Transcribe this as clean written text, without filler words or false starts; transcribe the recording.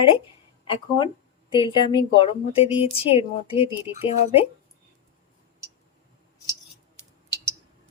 এখন তেলটা আমি গরম হতে দিয়েছি, এর মধ্যে দিয়ে দিতে হবে।